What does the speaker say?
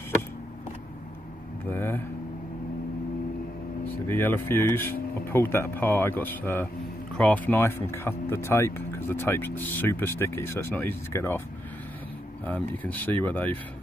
There. See the yellow fuse? I pulled that apart. I got a craft knife and cut the tape because the tape's super sticky, so it's not easy to get off. You can see where they've